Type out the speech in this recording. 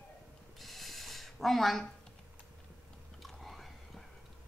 Wrong one.